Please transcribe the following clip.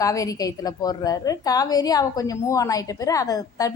காவேரி கயிற்றுல போடுறாரு. காவேரி அவள் கொஞ்சம் மூவ் ஆன் ஆகிட்ட பிறகு அதை.